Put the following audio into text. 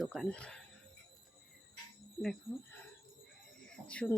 দোকান। দেখো। সুন্দর।